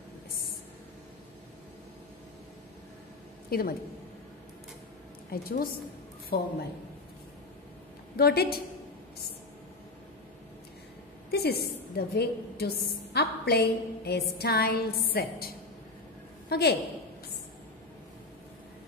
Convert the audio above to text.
Yes. ഇത് മതി. I choose formal. Got it? This is the way to apply a style set. Okay.